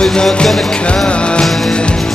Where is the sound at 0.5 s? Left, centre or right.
Centre.